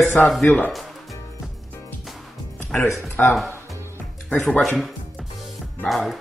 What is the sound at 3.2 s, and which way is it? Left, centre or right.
Speech, left.